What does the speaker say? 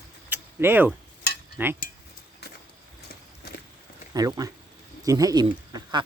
เร็ว ไหน มาลูกมา กินให้อิ่มนะครับ